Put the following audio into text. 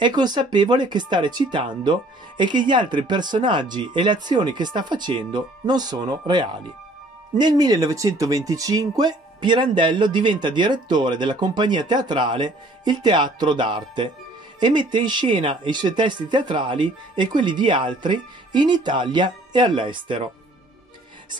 È consapevole che sta recitando e che gli altri personaggi e le azioni che sta facendo non sono reali. Nel 1925 Pirandello diventa direttore della compagnia teatrale Il Teatro d'Arte e mette in scena i suoi testi teatrali e quelli di altri in Italia e all'estero.